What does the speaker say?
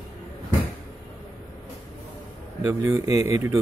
WA 82.